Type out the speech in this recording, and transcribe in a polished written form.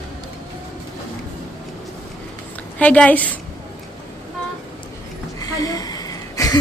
Hey guys. Hello.